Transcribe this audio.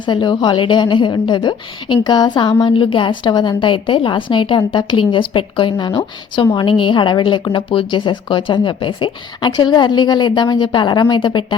అసలు హాలిడే అనేది ఉండదు. ఇంకా సామాన్లు, గ్యాస్ స్టవ్ అదంతా అయితే లాస్ట్ నైటే అంతా క్లీన్ చేసి పెట్టుకున్నాను. సో మార్నింగ్ ఏ హడావిడి లేకుండా పూజ చేసేసుకోవచ్చు అని చెప్పేసి. యాక్చువల్గా ఎర్లీగా లేద్దామని చెప్పి అలారం అయితే పెట్టాను.